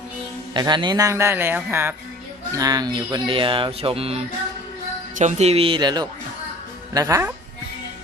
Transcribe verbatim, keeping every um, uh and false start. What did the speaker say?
แต่คราวนี้นั่งได้แล้วครับ นั่งอยู่คนเดียวชม ชมทีวีเหรอลูกนะครับ